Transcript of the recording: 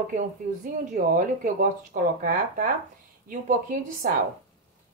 Coloquei um fiozinho de óleo, que eu gosto de colocar, tá? E um pouquinho de sal.